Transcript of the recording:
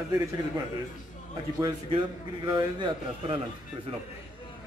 Derecha que se pueda. Entonces, aquí puedes, si quieres grabar desde atrás para adelante, por ese lado.